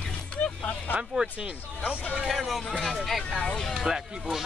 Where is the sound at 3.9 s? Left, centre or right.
Centre.